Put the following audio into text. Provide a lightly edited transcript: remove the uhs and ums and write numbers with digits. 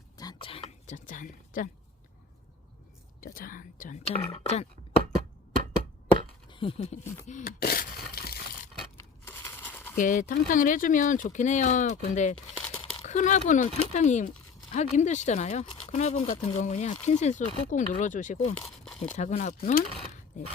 짠짠 짠짠 짠 짜잔 짠 짠 짠. 이게 탕탕이를 해주면 좋긴 해요. 근데 큰 화분은 탕탕이 하기 힘드시잖아요. 큰 화분 같은 경우는 그냥 핀셋으로 꾹꾹 눌러주시고, 작은 화분은